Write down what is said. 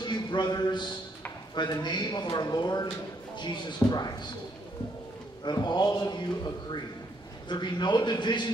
You brothers, by the name of our Lord Jesus Christ, that all of you agree. There be no division.